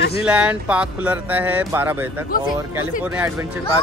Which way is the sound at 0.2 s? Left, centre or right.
Centre.